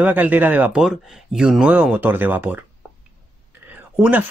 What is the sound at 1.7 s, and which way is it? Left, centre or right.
Speech, centre.